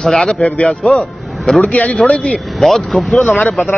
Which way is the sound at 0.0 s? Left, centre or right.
Centre.